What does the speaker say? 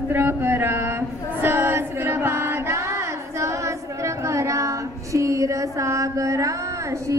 करा. सहस्रपादा सहस्त्र करा. क्षीरसागरा.